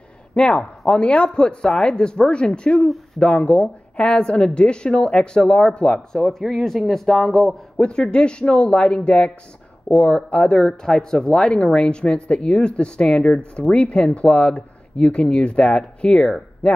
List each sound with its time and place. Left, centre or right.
0.3 s a woman's voice: left
6.1 s speech: centre
7.7 s a woman's voice: left